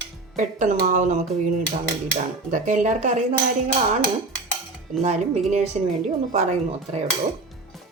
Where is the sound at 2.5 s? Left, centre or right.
Right.